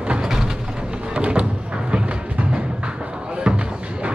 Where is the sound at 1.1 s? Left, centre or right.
Right.